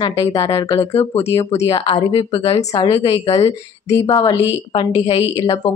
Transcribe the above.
அட்டைதாரர்களுக்கு புதிய புதிய அறிவிப்புகள், சலுகைகள், தீபாவளி பண்டிகை இல்லை.